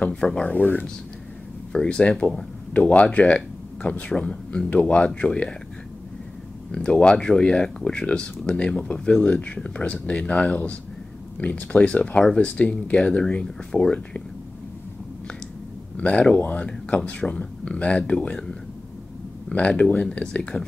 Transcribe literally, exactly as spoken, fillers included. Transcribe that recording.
Come from our words. For example, Dowagiac comes from Ndowadjoyak. Ndowadjoyak, which is the name of a village in present-day Niles, means place of harvesting, gathering, or foraging. Mattawan comes from Maduin. Maduin is a